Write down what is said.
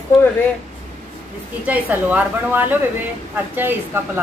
देखो बेबे, इसकी चाहे सलवार बनवा लो बेबे, और चाहे इसका प्लाजो।